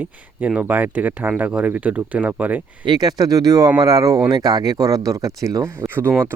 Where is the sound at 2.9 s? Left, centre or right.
Right.